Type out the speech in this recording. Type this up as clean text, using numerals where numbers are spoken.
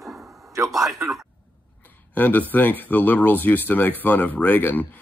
Joe Biden. And to think the liberals used to make fun of Reagan.